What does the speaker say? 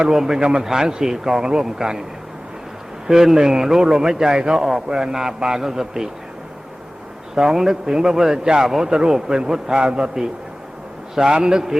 รวมเป็นกรรมฐานสี่กองร่วมกัน คือหนึ่งรู้ลมหายใจเข้าออกเป็นอานาปานสติ สองนึกถึงพระพุทธเจ้าพระพุทธรูปเป็นพุทธานุสติ สามนึกถึง